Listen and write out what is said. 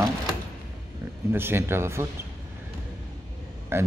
In the center of the foot. And